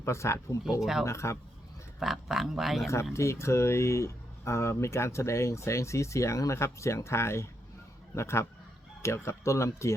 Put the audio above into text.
ปราสาทภูมิโปนนะครับ ฝากฝังไว้ นะครับ ที่เคย มีการแสดงแสงสีเสียงนะครับ เสียงทาย นะครับ เกี่ยวกับต้นลำเจีย